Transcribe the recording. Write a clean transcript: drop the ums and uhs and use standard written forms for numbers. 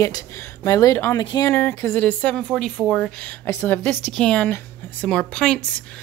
Get my lid on the canner because it is 7:44. I still have this to can, some more pints.